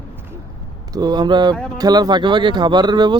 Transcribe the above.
তো আমরা খেলার ফাঁকে ফাঁকে খাবারের ব্যবস্থা।